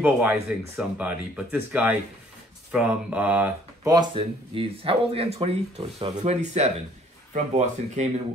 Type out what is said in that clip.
Tebowizing somebody, but this guy from Boston, he's how old again? 27. 27. From Boston, came and